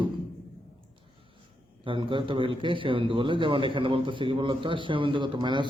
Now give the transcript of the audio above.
ধারণ করে, তবে এগুলোকে সীমাবিন্দু বলে। যেমন এখানে বলতেছে কি বলতো, সীমাবিন্দু কত? মাইনাস।